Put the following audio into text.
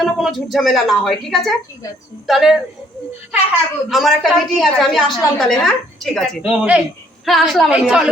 যেন কোনো ঝুট ঝামেলা না হয়, ঠিক আছে? ঠিক আছে। তাহলে হ্যাঁ হ্যাঁ বৌদি। আমার একটা মিটিং আছে, আমি আসলাম তাহলে। হ্যাঁ ঠিক আছে। এই, হ্যাঁ আসলাম আমি। চলো।